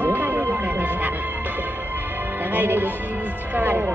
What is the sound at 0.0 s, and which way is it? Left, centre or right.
Music, right.